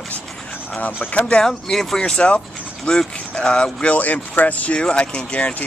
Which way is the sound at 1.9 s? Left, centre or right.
Centre.